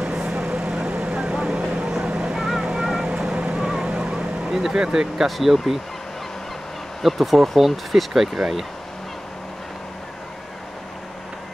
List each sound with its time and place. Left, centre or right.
0.0 s vehicle: centre
2.3 s vehicle: centre
4.7 s speech: centre
7.0 s speech: centre